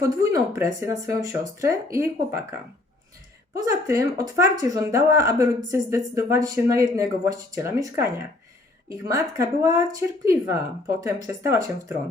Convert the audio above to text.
Podwójną presję na swoją siostrę i jej chłopaka. Poza tym otwarcie żądała, aby rodzice zdecydowali się na jednego właściciela mieszkania. Ich matka była cierpliwa, potem przestała się wtrącać.